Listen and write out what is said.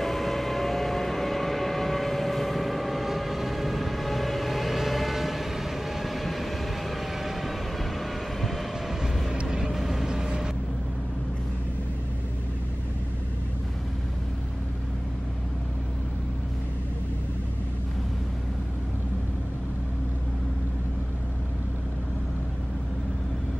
(no speech)